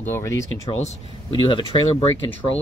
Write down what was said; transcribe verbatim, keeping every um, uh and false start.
We'll go over these controls. We do have a trailer brake controller.